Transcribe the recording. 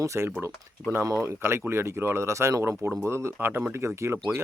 செயல்படும். இப்போ நாம் களைக்கொல்லி அடிக்கிறோம் அல்லது ரசாயன உரம் போடும்போது ஆட்டோமேட்டிக் அது கீழே போய்.